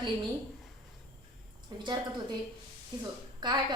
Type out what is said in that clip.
मी विचार करत होते की काय.